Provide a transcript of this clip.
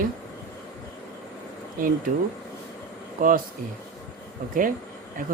Into cos A, okay. এখন।